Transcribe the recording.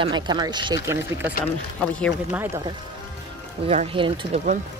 My camera is shaking is because I'm over here with my daughter. We are heading to the room.